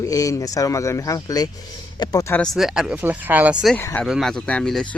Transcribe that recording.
এই নেচাৰৰ মাজত আমি খাম। এইফালে এই পথাৰ আছে আৰু এইফালে খাল আছে আৰু মাজতে আমি লৈছোঁ।